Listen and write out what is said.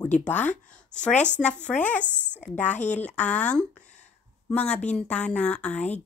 O, di ba? Fresh na fresh dahil ang mga bintana ay